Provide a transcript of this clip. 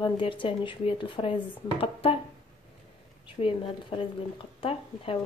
غندير تاني شوية ال fraise مقطع، شوية من هاد ال fraise اللي مقطع نحاول.